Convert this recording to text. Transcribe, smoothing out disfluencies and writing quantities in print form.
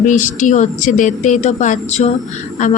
বৃষ্টি হচ্ছে, দেখতেই তো পাচ্ছ।